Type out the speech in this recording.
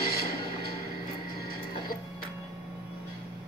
(no speech)